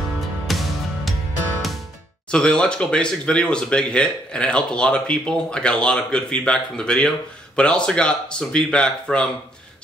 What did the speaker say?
So the electrical basics video was a big hit and it helped a lot of people. I got a lot of good feedback from the video, but I also got some feedback from